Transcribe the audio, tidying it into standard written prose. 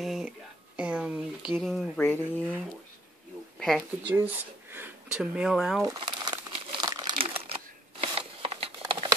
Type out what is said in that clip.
I am getting ready packages to mail out.